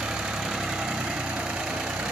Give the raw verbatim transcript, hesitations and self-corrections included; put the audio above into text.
(no speech)